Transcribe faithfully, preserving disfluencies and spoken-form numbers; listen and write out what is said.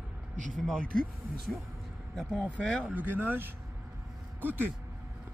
Je fais ma récup, bien sûr. Et après, on va faire le gainage côté.